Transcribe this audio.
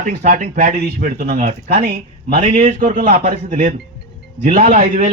Starting paddy తీసి పెడుతున్నాం కాబట్టి. కానీ మన నియోజకవర్గంలో ఆ పరిస్థితి లేదు. జిల్లాలో 5,000.